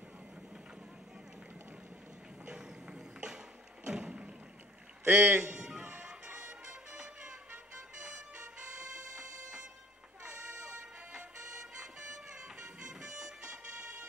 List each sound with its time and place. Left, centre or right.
2.4 s music: centre
3.8 s thump: centre
5.0 s a man's voice: right
5.4 s music: centre
8.7 s music: centre
11.8 s music: centre